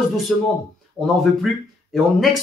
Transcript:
De ce monde, on n'en veut plus et on